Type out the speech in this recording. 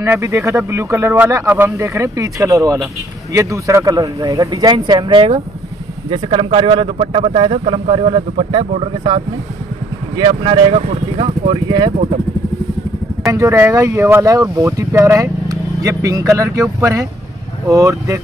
हमने अभी देखा था ब्लू कलर वाला, अब हम देख रहे हैं पीच कलर वाला। ये दूसरा कलर रहेगा, डिजाइन सेम रहेगा। जैसे कलमकारी वाला दुपट्टा बताया था, कलमकारी वाला दुपट्टा है बॉर्डर के साथ में। ये अपना रहेगा कुर्ती का और ये है बॉटम। जो रहेगा ये वाला है और बहुत ही प्यारा है। ये पिंक कलर के ऊपर है और देख।